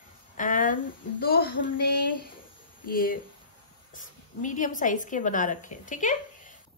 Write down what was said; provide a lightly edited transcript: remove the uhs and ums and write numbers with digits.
And दो हमने ये मीडियम साइज के बना रखे हैं, ठीक है।